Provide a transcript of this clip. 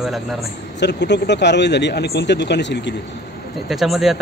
लागणार नाही. सर, कुठं कुठं कारवाई झाली आणि कोणत्या दुकाने सील केली? त्याच्यामध्ये आता.